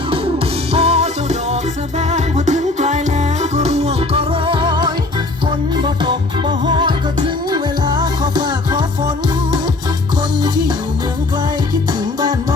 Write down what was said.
พอเจ้าดอกสะแบงพอถึงปลายแล้งก็ร่วงก็โรยฝนบ่ตกบ่หอยก็ถึงเวลาขอฟ้าขอฝน คนที่อยู่เมืองไกลคิดถึงบ้าน